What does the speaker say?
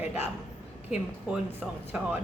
ดำเข้มข้น 2 ช้อน